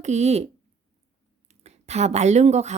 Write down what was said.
흙이 다 마른 것.